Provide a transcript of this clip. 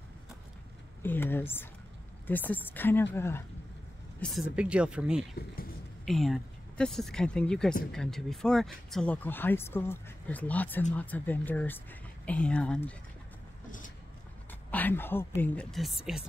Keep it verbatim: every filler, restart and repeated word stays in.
Is this is kind of a, this is a big deal for me. And this is the kind of thing you guys have gone to before. It's a local high school. There's lots and lots of vendors, and I'm hoping that this is